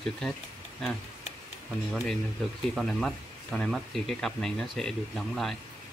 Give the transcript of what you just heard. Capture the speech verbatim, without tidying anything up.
Trực hết ha. Con này có điện thực, khi con này mất, con này mất thì cái cặp này nó sẽ được đóng lại.